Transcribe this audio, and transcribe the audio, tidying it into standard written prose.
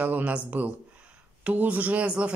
У нас был туз жезлов.